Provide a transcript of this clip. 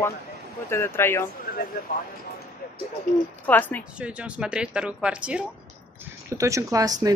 Вот этот район. Классный. Все, идем смотреть вторую квартиру. Тут очень классный.